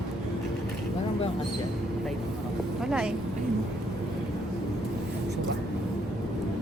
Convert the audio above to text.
Walang ba yung ano dyan? Patay ng mga. Wala eh. Ayun. Gusto ba?